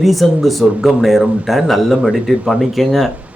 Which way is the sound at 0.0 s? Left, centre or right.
Centre.